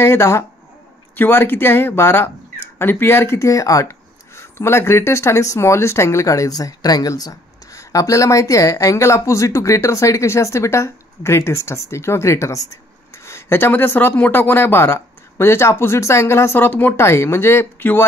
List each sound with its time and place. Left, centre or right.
0.0 s speech: left
4.4 s speech: left